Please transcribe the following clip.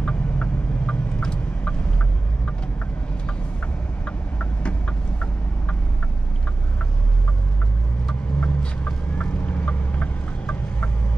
(no speech)